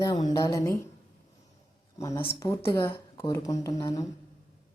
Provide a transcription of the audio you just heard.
ఉండాలని మనస్ఫూర్తిగా కోరుకుంటున్నాను.